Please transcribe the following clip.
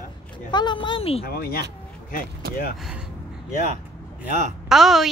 Yeah. Follow mommy. Theo mommy nha. Okay. Yeah. Yeah. Yeah. Oh.